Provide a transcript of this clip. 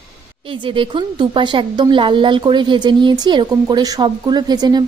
এই যে দেখুন, দুপাশ একদম লাল লাল করে ভেজে নিয়েছি। এরকম করে সবগুলো ভেজে নেব।